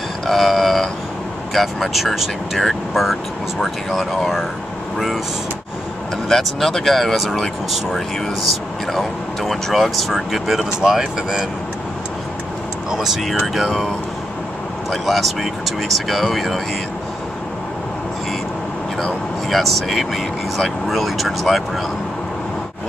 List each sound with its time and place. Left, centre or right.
0.3 s a sound: centre
1.5 s speech: centre
6.2 s speech: centre
12.9 s speech: centre
14.9 s speech: centre
19.5 s speech: centre